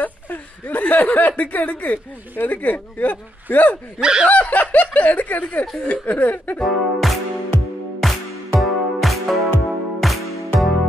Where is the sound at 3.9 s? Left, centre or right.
Centre.